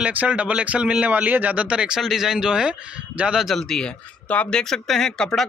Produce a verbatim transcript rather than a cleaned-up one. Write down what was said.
X L, double x L मिलने वाली है। ज़्यादातर एक्सएल डिज़ाइन जो है ज़्यादा चलती है। तो आप देख सकते हैं कपड़ा।